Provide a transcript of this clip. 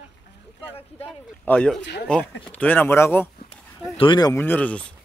오빠가 기다리고. 아, 도현아 뭐라고? 도현이가 문 열어줬어.